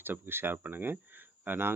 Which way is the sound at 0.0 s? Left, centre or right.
Right.